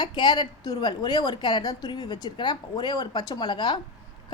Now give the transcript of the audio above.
Carrot துருவல், ஒரே ஒரு கேரட் தான் துருவி வச்சுருக்கிறேன். ஒரே ஒரு பச்சை மிளகா.